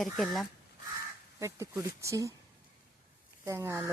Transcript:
കരിക്കെല്ലാം വെട്ടിക്കുടിച്ച് തേങ്ങ.